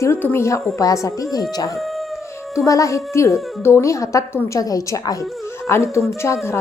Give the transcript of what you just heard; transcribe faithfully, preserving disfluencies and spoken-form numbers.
तीळ तुम्ही ह्या उपायासाठी घ्यायचे आहेत. तुम्हाला हे तीळ दोन्ही हातात तुमच्या घ्यायचे आहेत आणि तुमच्या घरात.